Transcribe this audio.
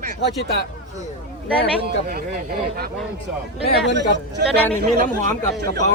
พ่อชิตะ ได้ไหม แม่เพิ่นกับแฟนนี่มีน้ำหอมกับกระเป๋า